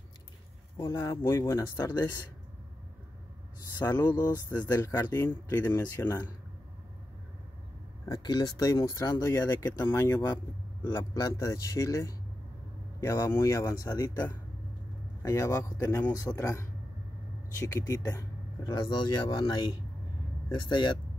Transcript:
Hola, muy buenas tardes. Saludos desde el jardín tridimensional. Aquí les estoy mostrando ya de qué tamaño va la planta de chile. Ya va muy avanzadita. Allá abajo tenemos otra chiquitita, pero las dos ya van ahí. Esta ya